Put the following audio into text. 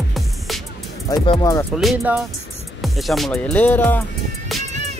Ahí vamos a gasolina, echamos la hielera.